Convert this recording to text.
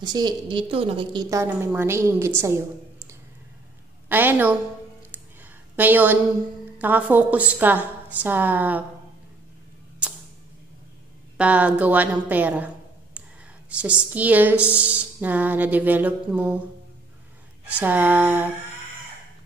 Kasi dito nakikita na may mga naiinggit sa'yo. Ayan o. Ngayon, nakafocus ka sa paggawa ng pera. Sa skills na na-develop mo, sa